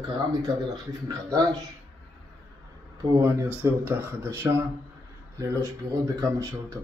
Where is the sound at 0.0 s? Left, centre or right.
Centre.